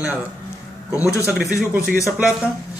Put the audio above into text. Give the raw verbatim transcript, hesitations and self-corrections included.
Nada. Con mucho sacrificio conseguí esa plata.